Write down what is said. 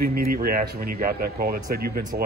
The immediate reaction when you got that call that said you've been selected?